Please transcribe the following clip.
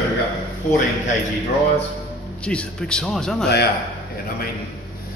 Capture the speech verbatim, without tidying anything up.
We've got fourteen kilogram dryers. Jeez, they're big size, aren't they? They are, and I mean,